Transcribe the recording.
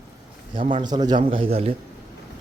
ह्या माणसाला जाम घाई झाली.